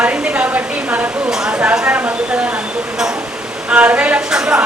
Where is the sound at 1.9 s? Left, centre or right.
Right.